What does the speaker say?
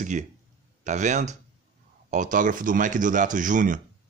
Aqui. Tá vendo? O autógrafo do Mike Deodato Jr.